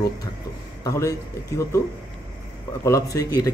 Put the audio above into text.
Growth থাকতো, তাহলে কি হতো, কলাপস হয়ে কি এটা।